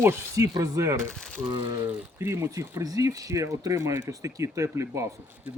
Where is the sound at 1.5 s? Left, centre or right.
Right.